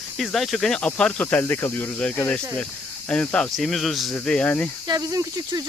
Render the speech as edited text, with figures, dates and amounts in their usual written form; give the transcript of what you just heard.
Biz daha çok hani apart otelde kalıyoruz arkadaşlar. Evet. Hani tavsiyemiz o size de yani. Ya bizim küçük çocuğumuz.